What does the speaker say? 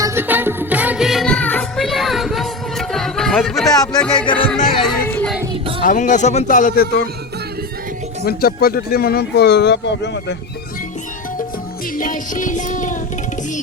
मजबूत आहे, आपल्याला काही गरज नाही काही. आपण कसं पण चालत येतो, पण चप्पल तुटली म्हणून प्रॉब्लेम होता. शिला शिला.